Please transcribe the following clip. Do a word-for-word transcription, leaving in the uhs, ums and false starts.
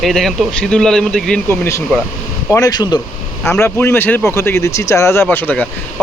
এই দেখেন তো, সিঁদুর লালের মধ্যে গ্রিন কম্বিনেশন করা, অনেক সুন্দর। আমরা পূর্ণিমা শাড়ির পক্ষ থেকে দিচ্ছি চার হাজার পাঁচশো টাকা।